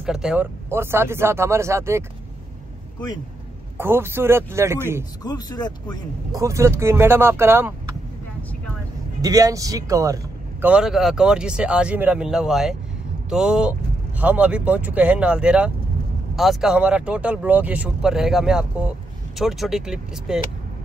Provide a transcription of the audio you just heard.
करते हैं और साथ ही साथ हमारे साथ एक क्वीन, खूबसूरत लड़की, खूबसूरत क्वीन, खूबसूरत क्वीन। मैडम आपका नाम? दिव्यांशी कंवर। कंवर जी से आज ही मेरा मिलना हुआ है। तो हम अभी पहुंच चुके हैं नालदेहरा। आज का हमारा टोटल ब्लॉग ये शूट पर रहेगा। मैं आपको छोटी छोटी क्लिप इस पे।